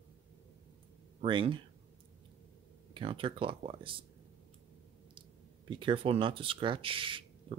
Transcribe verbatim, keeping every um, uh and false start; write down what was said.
Ring counterclockwise. Be careful not to scratch the